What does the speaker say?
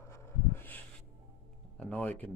I know I can